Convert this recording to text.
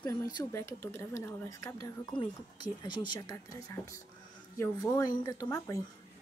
Minha mãe souber que eu tô gravando, ela vai ficar brava comigo, porque a gente já tá atrasado. E eu vou ainda tomar banho.